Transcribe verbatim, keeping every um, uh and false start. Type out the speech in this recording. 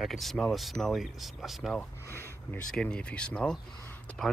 I could smell a smelly a smell on your skin. If you smell, it's pine.